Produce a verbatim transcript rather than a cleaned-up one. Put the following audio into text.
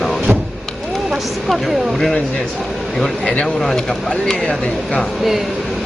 나오죠. 오, 맛있을 것 같아요. 우리는 이제 이걸 대량으로 하니까 빨리 해야 되니까 네.